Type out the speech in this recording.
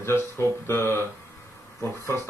Just hope for first.